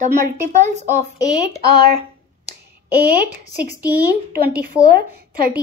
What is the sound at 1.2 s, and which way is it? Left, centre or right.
Speech, centre.